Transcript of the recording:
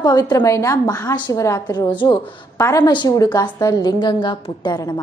పవిత్రమైన మహాశివరాత్రి రోజు పరమశివుడు కాస్త లింగంగా పుట్టారనమాట.